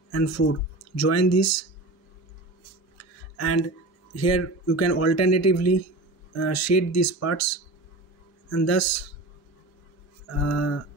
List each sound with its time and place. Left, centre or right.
0.1 s speech: left
3.0 s speech: left
10.3 s speech: left